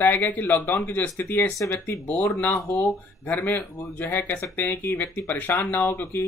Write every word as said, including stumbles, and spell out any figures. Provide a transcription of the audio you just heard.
बताया गया कि लॉकडाउन की जो स्थिति है इससे व्यक्ति बोर ना हो, घर में जो है कह सकते हैं कि व्यक्ति परेशान ना हो, क्योंकि।